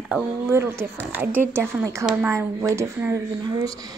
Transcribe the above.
a little different. I did definitely color mine way different than hers.